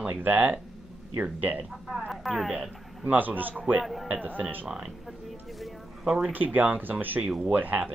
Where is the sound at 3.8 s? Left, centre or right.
Centre.